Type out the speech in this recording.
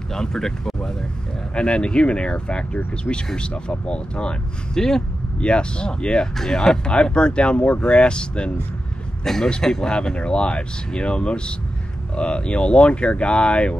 The unpredictable weather. Yeah. And then the human error factor, because we screw stuff up all the time. Do you? Yes. Oh. Yeah. I've burnt down more grass than most people have in their lives. You know, most, you know, a lawn care guy.